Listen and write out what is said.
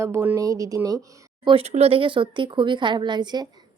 বোন নেই, দিদি নেই। পোস্টগুলো দেখে সত্যি খুবই খারাপ লাগছে।